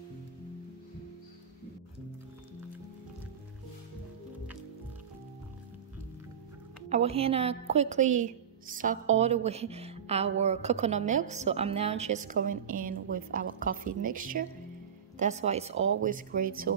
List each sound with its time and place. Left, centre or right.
6.9 s a woman's voice: centre